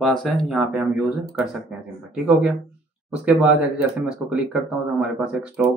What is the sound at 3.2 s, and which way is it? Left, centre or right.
Speech, centre.